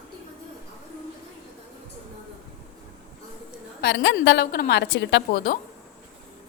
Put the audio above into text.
பாருங்கள், இந்த அளவுக்கு நம்ம அரைச்சிக்கிட்டால் போதும்.